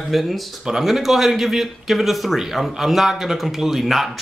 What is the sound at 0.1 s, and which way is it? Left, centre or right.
Speech, centre.